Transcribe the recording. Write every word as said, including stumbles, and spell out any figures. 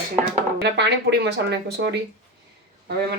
પછી નાખવાનું એટલે પાણીપુરી મસાલો નાખ્યો, સોરી. હવે એમાં.